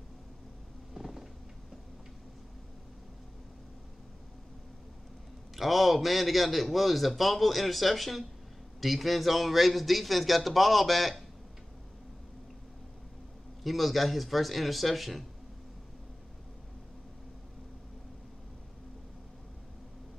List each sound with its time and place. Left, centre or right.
0.9 s a sound: centre
5.6 s a man's voice: centre
13.7 s a man's voice: centre